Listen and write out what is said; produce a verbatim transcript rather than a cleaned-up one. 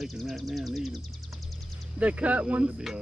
Right now and eat them. The cut ones?